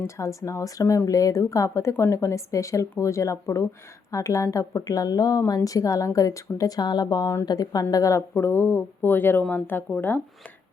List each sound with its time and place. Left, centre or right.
0.2 s a woman's voice: left
7.4 s a woman's voice: left
8.4 s a woman's voice: left